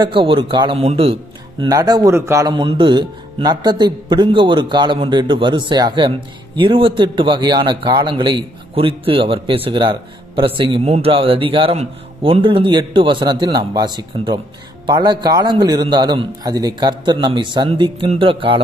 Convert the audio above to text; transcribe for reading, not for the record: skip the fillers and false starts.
திறக்க ஒரு காலம் உண்டு, நட ஒரு காலம் உண்டு, நட்டத்தை பிடுங்க ஒரு காலம் உண்டு என்று வரிசையாக 28 வகையான காலங்களை குறித்து அவர் பேசுகிறார். பிரசங்கி 3வது அதிகாரம் 1-8 வசனத்தில் நாம் வாசிக்கின்றோம். பல காலங்கள் இருந்தாலும் அதிலே கர்த்தர் நம்மை சந்திக்கின்ற காலம்.